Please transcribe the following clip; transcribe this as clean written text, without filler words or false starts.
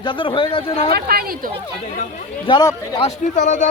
যাদের হয়ে গেছে না, পাইনি তো। যারা পাসনি তারা।